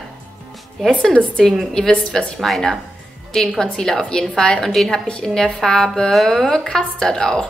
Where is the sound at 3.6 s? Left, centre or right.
Left.